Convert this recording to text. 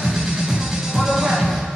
For the west.